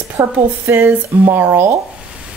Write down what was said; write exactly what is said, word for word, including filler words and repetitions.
Purple Fizz Marl.